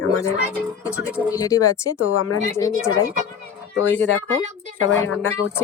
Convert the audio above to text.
আমাদের কিছু কিছু রিলেটিভ আছে, তো আমরা নিজেরা নিজেরাই। তো এই যে দেখো সবাই রান্না করছে।